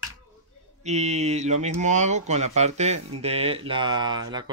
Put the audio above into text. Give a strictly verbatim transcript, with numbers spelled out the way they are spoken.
Y lo mismo hago con la parte de la, la